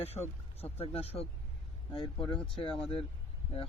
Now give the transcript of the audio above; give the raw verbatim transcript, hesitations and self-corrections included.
ছত্রাকনাশক, এরপরে হচ্ছে আমাদের।